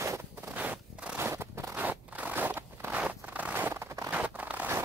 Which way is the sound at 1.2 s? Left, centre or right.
Right.